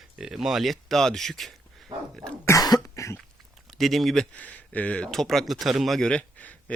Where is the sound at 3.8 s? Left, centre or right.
Centre.